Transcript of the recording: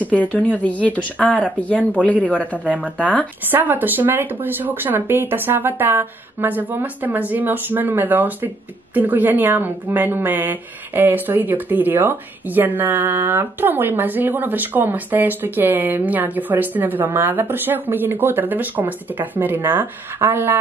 Εξυπηρετούν οι οδηγοί τους, άρα πηγαίνουν πολύ γρήγορα τα δέματα. Σάββατο σήμερα και όπως σας έχω ξαναπεί, τα Σάββατα μαζευόμαστε μαζί με όσους μένουμε εδώ, την οικογένειά μου που μένουμε στο ίδιο κτίριο, για να τρώμε όλοι μαζί, λίγο να βρισκόμαστε έστω και μια-δυο φορές την εβδομάδα. Προσέχουμε γενικότερα, δεν βρισκόμαστε και καθημερινά, αλλά